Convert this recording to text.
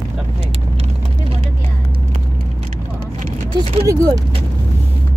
Tastes pretty good.